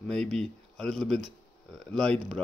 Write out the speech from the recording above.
Maybe a little bit light brown.